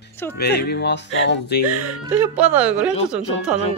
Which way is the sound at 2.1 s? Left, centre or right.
Centre.